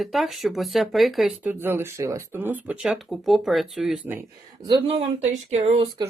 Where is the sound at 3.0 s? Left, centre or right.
Centre.